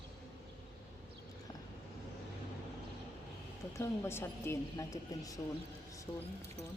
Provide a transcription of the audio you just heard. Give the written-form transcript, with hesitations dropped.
ค่ะ ตัวเทิงบ่ชัดเจน น่าจะเป็น 0 0 0